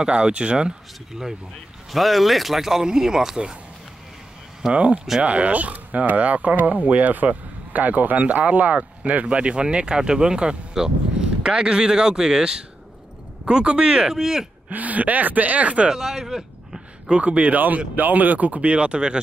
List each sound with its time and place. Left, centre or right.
0.0 s speech: right
1.9 s speech: centre
4.7 s speech: right
14.1 s speech: centre
14.7 s speech: right
15.9 s speech: centre
17.1 s speech: right
17.6 s speech: right